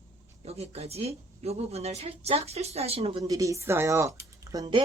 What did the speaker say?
여기까지 이 부분을 살짝 실수하시는 분들이 있어요. 그런데